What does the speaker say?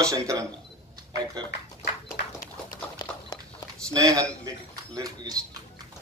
Sankaran actor, Snehan lyricist.